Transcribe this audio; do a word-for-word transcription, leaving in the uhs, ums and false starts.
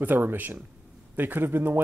with our remission. They could have been the